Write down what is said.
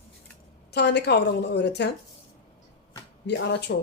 Tane kavramını öğreten bir araç oldu.